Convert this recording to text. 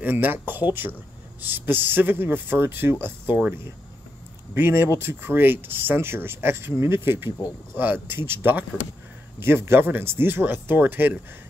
In that culture specifically referred to authority. Being able to create censures, excommunicate people, teach doctrine, give governance. These were authoritative.